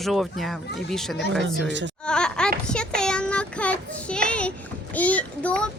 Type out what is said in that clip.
Жовтня і більше не працюють. А вообще-то я на качели и до.